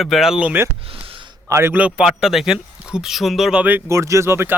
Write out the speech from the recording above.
বেড়াল লোমের। আর এগুলোর পাটটা দেখেন খুব সুন্দরভাবে গর্জিয়াসভাবে কাজ।